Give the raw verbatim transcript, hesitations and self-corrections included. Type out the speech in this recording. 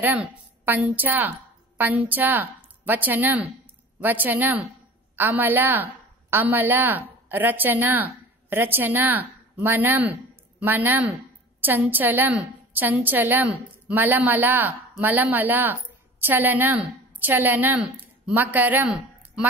పంచ పంచ వచనం వచనం అమల అమల రచన రచన మనం మనం చంచలం చంచలం మలమల మలమల చలనం చలనం మకరం.